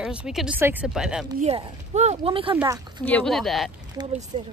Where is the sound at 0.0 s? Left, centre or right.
Centre.